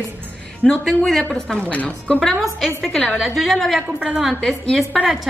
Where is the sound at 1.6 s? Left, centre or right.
Centre.